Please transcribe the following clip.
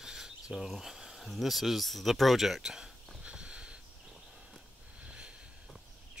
So, and this is the project.